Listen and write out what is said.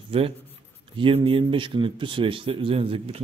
Ve 20-25 günlük bir süreçte üzerinizdeki bütün